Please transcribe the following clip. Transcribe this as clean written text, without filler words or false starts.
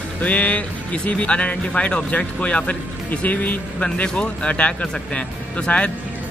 तो ये किसी भी अनआइडेंटिफाइड ऑब्जेक्ट को या फिर किसी भी बंदे को अटैक कर सकते हैं। तो शायद।